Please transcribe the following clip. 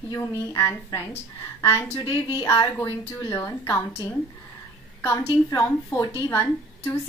You, me and French. And today we are going to learn counting from 41 to